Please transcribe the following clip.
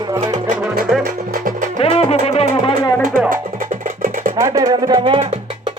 கேட்டுக்கொள்கின்றேன். தெருவுக்கு கொண்டு வந்த மாடுகள் அனைத்தும் நாட்டார் வந்துட்டாங்க.